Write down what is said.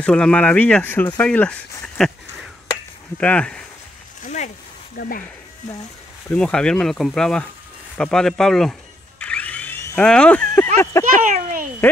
Son las maravillas, las águilas. Está. I'm ready. Go back, bro. Primo Javier me lo compraba. Papá de Pablo. Ah, oh. That's scary.